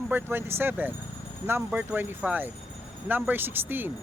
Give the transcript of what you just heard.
Number 27, number 25, number 16,